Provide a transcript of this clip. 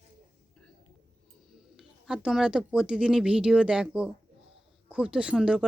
আর তোমরা তো প্রতিদিনই ভিডিও দেখো, খুব তো সুন্দর করে।